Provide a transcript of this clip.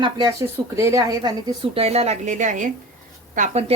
आपले असे सुकलेले आहेत आणि ते सुटायला लागलेले आहेत. तर आपण ते